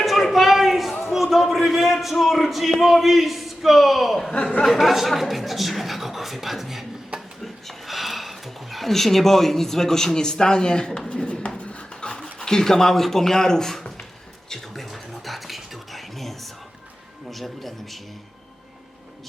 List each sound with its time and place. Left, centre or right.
0.0 s a sound: centre
1.5 s speech: centre
7.4 s a sound: centre; by 12.2 s left
12.2 s speech: centre
14.7 s music: centre
17.3 s speech: centre